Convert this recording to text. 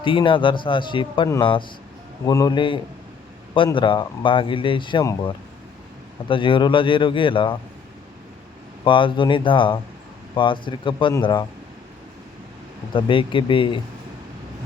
3650 गुणुले 15 भागिले 100. आता झिरोला झिरो गेला, 5 दोन्ही 10, 5 त्रिक 15. आता बे के बे.